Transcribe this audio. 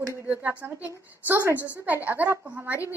पूरी वीडियो के आप समझेंगे। सो फ्रेंड्स, उससे पहले अगर आपको हमारी